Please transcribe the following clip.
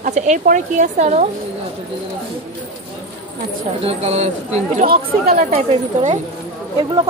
আচ্ছা, এরপরে কি আছে আরো? আচ্ছা, এটা অক্সি কালার টাইপের ভিতরে। এগুলো।